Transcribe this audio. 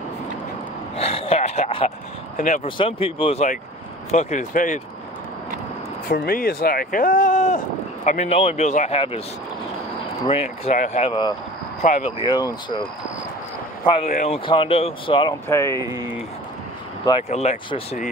And now for some people, it's like, fuck it, it's paid. For me, it's like, I mean, the only bills I have is rent, because I have a privately owned condo, so I don't pay like electricity.